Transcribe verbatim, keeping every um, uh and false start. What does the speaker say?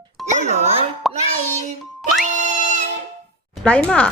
롤롤 라임. 라임아.